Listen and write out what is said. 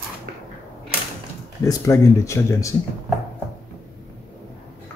Let's plug in the charger and see.